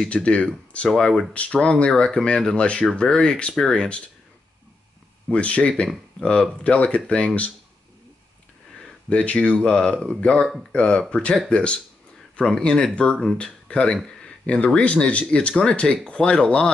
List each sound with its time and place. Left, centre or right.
0.0 s speech: centre
5.3 s speech: centre
9.1 s speech: centre